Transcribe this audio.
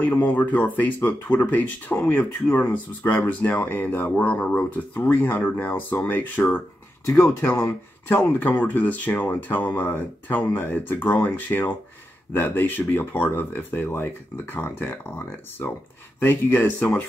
Lead them over to our Facebook, Twitter page. Tell them we have 200 subscribers now, and we're on our road to 300 now. So make sure to go tell them to come over to this channel and tell them that it's a growing channel that they should be a part of if they like the content on it. So thank you guys so much.